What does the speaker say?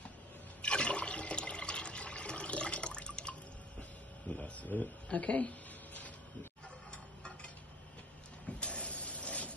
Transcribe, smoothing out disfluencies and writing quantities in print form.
That's it. Okay.